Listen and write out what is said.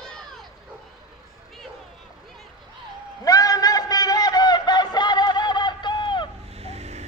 Non nos miredes, baixade do balcón!